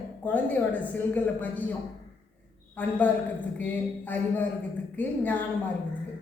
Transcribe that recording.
குழந்தையோட செல்களில் பதியும். அன்பாக இருக்கிறதுக்கு, அறிவாக இருக்கிறதுக்கு, ஞானமாக இருக்கிறதுக்கு.